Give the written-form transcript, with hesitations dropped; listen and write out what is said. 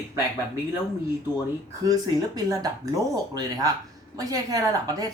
แปลกแบบนี้แล้วมีตัวนี้คือศิลปินระดับโลกเลยนะครับไม่ใช่แค่ระดับประเทศ